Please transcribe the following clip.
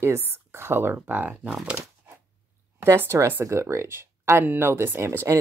Is color by number. That's Teressa Goodridge. I know this image. And